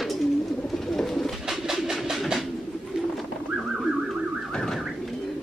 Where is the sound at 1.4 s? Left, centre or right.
Centre.